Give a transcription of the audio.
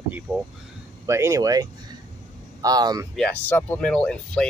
People. But anyway, yeah, supplemental inflated.